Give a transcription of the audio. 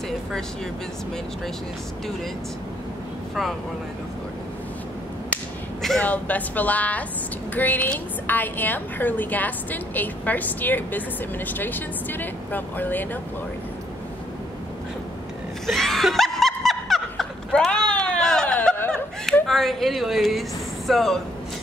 A first year business administration student from Orlando, Florida. Well, best for last. Greetings, I am Hurley Gaston, a first year business administration student from Orlando, Florida. Bruh! All right, anyways, so